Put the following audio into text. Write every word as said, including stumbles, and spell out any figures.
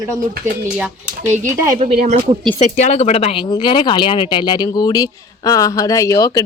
ഒന്നും എടുത്തിരുന്നില്ല. വൈകിട്ടായപ്പോൾ പിന്നെ നമ്മളെ കുട്ടി സെറ്റുകളൊക്കെ ഇവിടെ ഭയങ്കര കളിയാണ് കേട്ടോ, എല്ലാവരും കൂടി. ആ, അതയ്യോ.